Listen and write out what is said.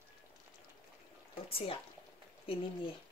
Wote a, ɛni nie.